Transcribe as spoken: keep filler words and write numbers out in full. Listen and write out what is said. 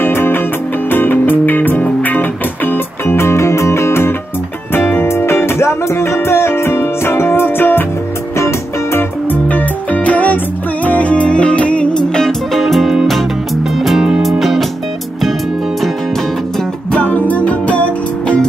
Diamond in the back, sun rooftop, gangsta. Diamond in the back.